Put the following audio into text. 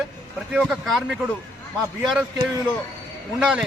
ప్రతి ఒక్క కార్మికుడు మా బీఆర్ఎస్ కేవీలో ఉండాలి.